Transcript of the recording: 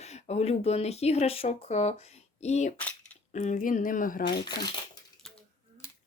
Улюблених іграшок, і він ними грається.